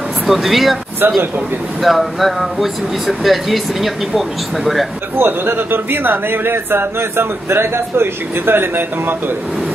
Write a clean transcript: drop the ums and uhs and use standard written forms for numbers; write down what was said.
102. С одной турбиной. Да, на 85 есть или нет, не помню, честно говоря. Так вот, вот эта турбина, она является одной из самых дорогостоящих деталей на этом моторе.